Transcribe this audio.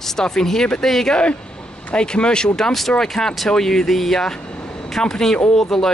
Stuff in here, but there you go. A commercial dumpster. I can't tell you the company or the